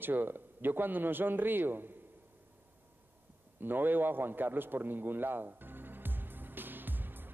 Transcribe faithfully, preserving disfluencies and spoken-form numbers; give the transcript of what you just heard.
Yo cuando no sonrío, no veo a Juan Carlos por ningún lado.